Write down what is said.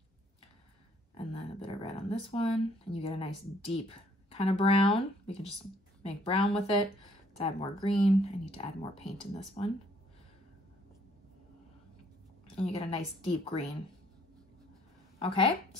And then a bit of red on this one, and you get a nice deep kind of brown. We can just make brown with it. Let's add more green. I need to add more paint in this one. And you get a nice deep green. Okay,